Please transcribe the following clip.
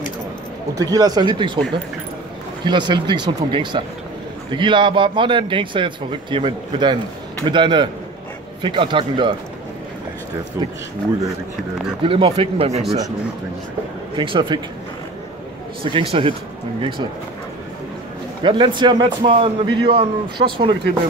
Und Tequila ist dein Lieblingshund, ne? Tequila ist der Lieblingshund vom Gangster. Tequila, aber mach deinen Gangster jetzt verrückt hier mit deinen Fick-Attacken da. Der ist so schwul, der Tequila, gell? Ich will immer ficken beim Gangster. Umbringen. Gangster-Fick. Das ist der Gangster-Hit. Gangster. Wir hatten letztes Jahr im März mal ein Video an Schloss vorne getreten.